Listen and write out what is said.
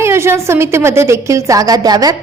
समायोजन समितीमध्ये देखील जागा द्याव्यात.